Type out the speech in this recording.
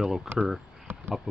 Occur up